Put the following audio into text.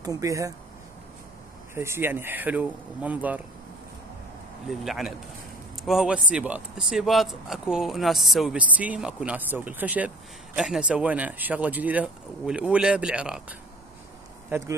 بيها فشي يعني حلو ومنظر للعنب، وهو السيباط. السيباط اكو ناس تسوي بالسيم، اكو ناس تسوي بالخشب. إحنا سوينا شغله جديدة والأولى بالعراق. لا تقول.